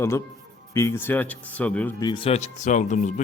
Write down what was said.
Alıp bilgisayar çıktısı alıyoruz. Bilgisayar çıktısı aldığımız bu